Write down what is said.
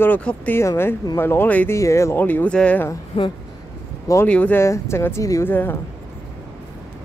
嗰度吸啲係咪？唔係攞你啲嘢，攞料啫嚇，攞料啫，淨係資料啫嚇。